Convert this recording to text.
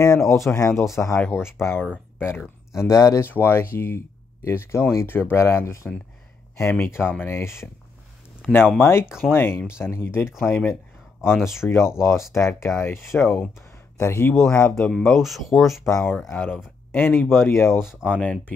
And also handles the high horsepower better. And that is why he is going to a Brad Anderson Hemi combination. Now, Mike claims, and he did claim it on the Street Outlaw Stat Guy show, that he will have the most horsepower out of anybody else on NP.